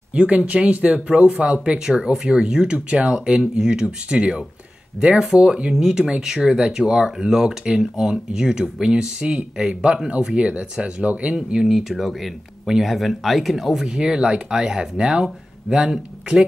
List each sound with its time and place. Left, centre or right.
0.1 s speech: right; by 13.8 s centre
13.8 s speech: centre